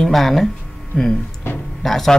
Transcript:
បានណាដាក់អក្សរ។